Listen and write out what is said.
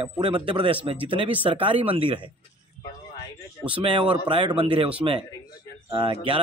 पूरे मध्य प्रदेश में जितने भी सरकारी मंदिर है उसमें और प्राइवेट मंदिर है उसमें 11।